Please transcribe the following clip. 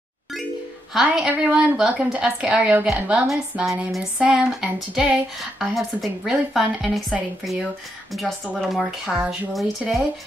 Hi everyone, welcome to SKR Yoga and Wellness. My name is Sam and today I have something really fun and exciting for you. I'm dressed a little more casually today.